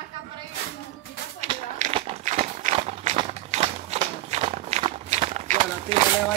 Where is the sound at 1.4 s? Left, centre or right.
Right.